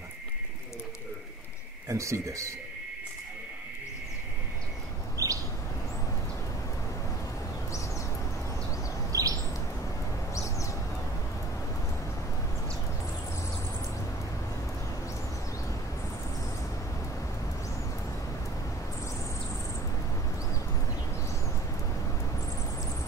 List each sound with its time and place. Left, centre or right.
1.9 s speech: right
5.1 s bird: right
9.1 s bird: right
10.3 s a sound: left